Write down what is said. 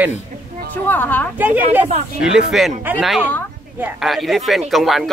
ชัวร์เหรอคะ Yes. Elephant night. Yeah. Elephant กลางวันก็